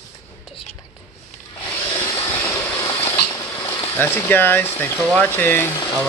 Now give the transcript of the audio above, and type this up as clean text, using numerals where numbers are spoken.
That's it, guys. Thanks for watching. Our